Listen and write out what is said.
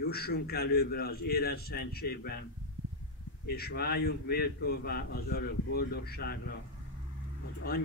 Jussunk előbbre az életszentségben, és váljunk méltóvá az örök boldogságra, az.